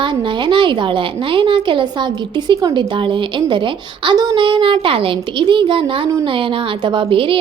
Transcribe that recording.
ನಯನ ಇದ್ದಾಳೆ. ನಯನ ಕೆಲಸ ಗಿಟ್ಟಿಸಿಕೊಂಡಿದ್ದಾಳೆ ಎಂದರೆ ಅದು ನಯನ ಟ್ಯಾಲೆಂಟ್. ಇದೀಗ ನಾನು ನಯನ ಅಥವಾ ಬೇರೆ.